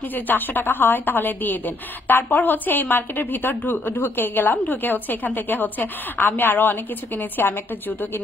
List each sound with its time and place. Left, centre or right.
0.1 s a woman's voice: left